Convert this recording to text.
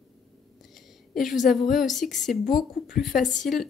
Et je vous avouerai aussi que c'est beaucoup plus facile.